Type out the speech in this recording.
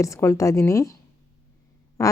ಸೇರಿಸ್ಕೊಳ್ತಾ ಇದ್ದೀನಿ.